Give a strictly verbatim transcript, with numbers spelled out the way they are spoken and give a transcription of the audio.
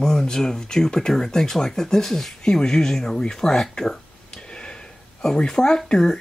Moons of Jupiter and things like that. This is, he was using a refractor. A refractor